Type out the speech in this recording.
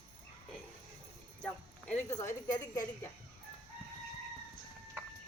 যাও, এদিক দিয়ে যাও, এদিক দিয়ে, এদিক দিয়ে, এদিক দিয়ে।